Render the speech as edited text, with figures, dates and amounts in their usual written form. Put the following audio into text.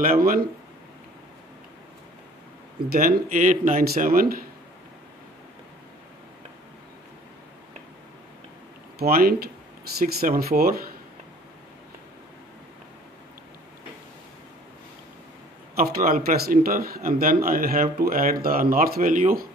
11, then 897.674. After I'll press enter, and then I have to add the north value.